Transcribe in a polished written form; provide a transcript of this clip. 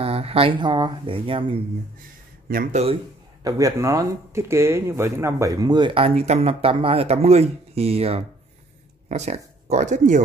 Hay ho để anh em mình nhắm tới. Đặc biệt nó thiết kế như bởi những năm 70, những năm 80 thì nó sẽ có rất nhiều.